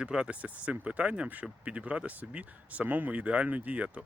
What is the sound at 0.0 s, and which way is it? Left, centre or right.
Speech, centre.